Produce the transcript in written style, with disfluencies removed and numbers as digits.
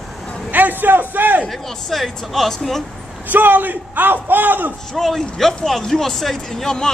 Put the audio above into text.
And shall say. They're going to say to us, come on. Surely our fathers. Surely your fathers, you're going to say in your mind.